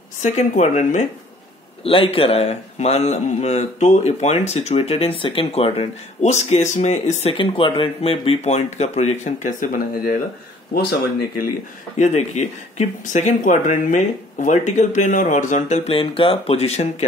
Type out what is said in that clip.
Second quadrant में लाई कराया है मान, तो a point situated in second quadrant, उस केस में इस सेकेंड क्वाड्रेंट में बी पॉइंट का प्रोजेक्शन कैसे बनाया जाएगा वो समझने के लिए ये देखिए कि सेकेंड क्वाड्रेंट में वर्टिकल प्लेन और हॉरिजॉन्टल प्लेन का पोजीशन क्या।